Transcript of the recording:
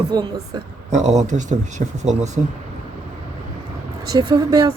Olması. Ha, avantaj tabii şeffaf olması. Şeffafı beyaz.